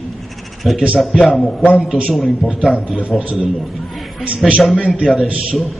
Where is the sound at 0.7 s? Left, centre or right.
Centre.